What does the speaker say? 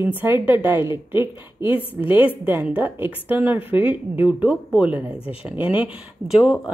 Inside the dielectric is less than the external field due to polarization. यानी जो